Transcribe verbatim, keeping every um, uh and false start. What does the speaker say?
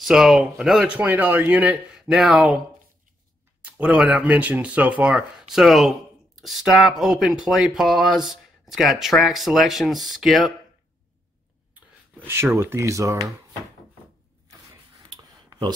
So another twenty dollar unit. Now, what do I not mention so far? So stop, open, play, pause. It's got track selection, skip. Not sure what these are. Oh,